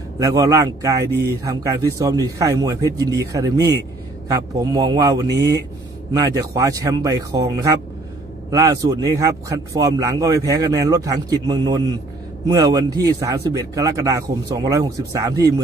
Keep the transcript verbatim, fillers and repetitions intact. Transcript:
แล้วก็ร่างกายดีทำการฟิตซ้อมในค่ายมวยเพชรยินดีคาเดมี่ครับผมมองว่าวันนี้น่าจะคว้าแชมป์ใบครองนะครับ ล่าสุดนี้ครับฟอร์มหลังก็ไปแพ้คะแนนรถถังจิตเมืองนนท์เมื่อวันที่ สามสิบเอ็ด กรกฎาคม สองพันห้าร้อยหกสิบสาม ที่เมือง